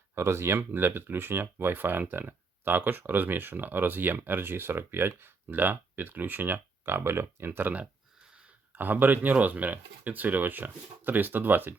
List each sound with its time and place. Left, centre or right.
0.1 s speech: right